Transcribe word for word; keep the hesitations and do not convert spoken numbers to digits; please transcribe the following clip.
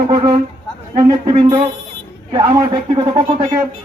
সংগঠন নেতৃবৃন্দ, আমার ব্যক্তিগত পক্ষ থেকে।